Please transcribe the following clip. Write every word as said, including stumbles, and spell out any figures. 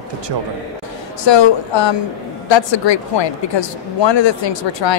to children? So um, that's a great point, because one of the things we're trying